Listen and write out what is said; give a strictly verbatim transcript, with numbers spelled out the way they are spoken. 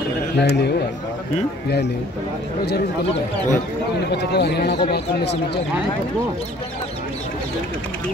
यही ले हो, यही ले वो जरूर करेगा। मैंने पता को हरियाणा को बात करने से नीचे।